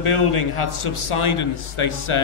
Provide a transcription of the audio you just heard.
Building had subsidence, they said.